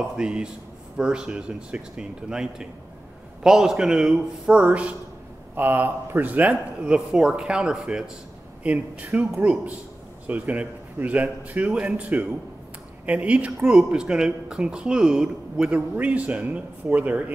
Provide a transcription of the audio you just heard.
These verses in 16 to 19. Paul is going to first present the four counterfeits in two groups. So he's going to present two and two, and each group is going to conclude with a reason for their